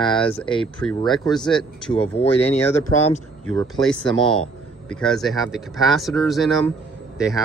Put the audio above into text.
As a prerequisite to avoid any other problems, you replace them all because they have the capacitors in them. They have